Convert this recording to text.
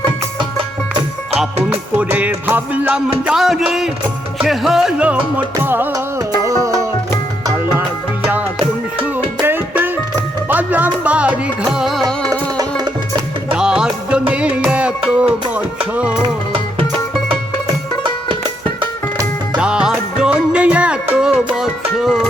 আপন করে ভাবলাম যারে সে হলো মোর পর, তার লাগিয়া কোন সুখেতে বাঁধলাম বাড়ি ঘর। যার জন্যে এত বছর, যার জন্যে এত বছর।